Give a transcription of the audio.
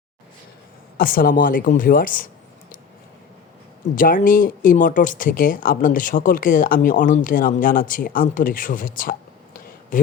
আসসালামু আলাইকুম viewers, journey ই motors থেকে আপনাদের সকলকে আমি অনন্ত নাম জানাচ্ছি আন্তরিক শুভেচ্ছা।